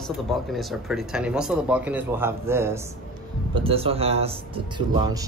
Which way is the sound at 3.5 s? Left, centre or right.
Centre.